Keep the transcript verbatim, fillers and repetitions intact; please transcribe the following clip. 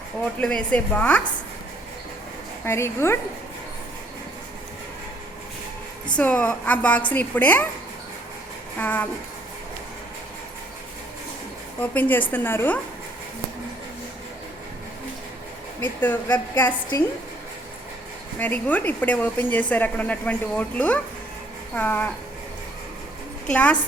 ఓట్లు వేసే box. Very good. So ఆ బాక్స్ని ఇప్పుడే ఓపెన్ చేస్తున్నారు with web casting. Very good. ఇప్పుడే ఓపెన్ చేశారు అక్కడ ఉన్నటువంటి ఓట్లు. క్లాస్.